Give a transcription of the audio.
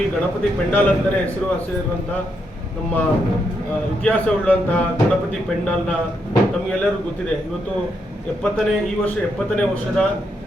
ಗಣಪತಿ ಪೆಂಡಾಲ್ ಅಂತಲೇ ಹೆಸರುವಾಸಿಯಾಗಿರುವಂಥ ನಮ್ಮ ಇತಿಹಾಸವುಳ್ಳಂತಹ ಗಣಪತಿ ಪೆಂಡಾಲ್ನ ತಮಗೆಲ್ಲರಿಗೂ ಗೊತ್ತಿದೆ. ಇವತ್ತು ಈ ವರ್ಷ 70ನೇ ವರ್ಷದ.